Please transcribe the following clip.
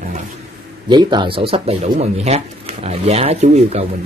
Giấy tờ sổ sách đầy đủ mọi người ha. Giá chú yêu cầu mình.